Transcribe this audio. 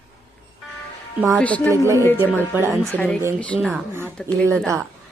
ಮಾತಕ್ಲೆಗ್ಲ ಎಡ್ಡೆ ಮಲ್ಪಡ್. ಅಂಚನೆ ಉಂದು ಎಂಕ್ಲ್ನ ಇಲ್ಲದ.